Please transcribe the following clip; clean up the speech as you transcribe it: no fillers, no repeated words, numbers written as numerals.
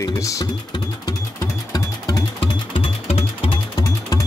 These.